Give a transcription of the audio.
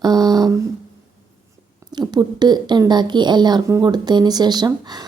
പുട്ട് ഉണ്ടാക്കി എല്ലാവർക്കും കൊടുത്തതിന് ശേഷം.